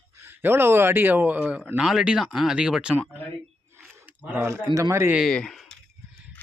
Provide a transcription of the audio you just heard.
எவ்வளோ அடி? 4 அடி தான் அதிகபட்சமாக. பரவாயில்ல. இந்த மாதிரி.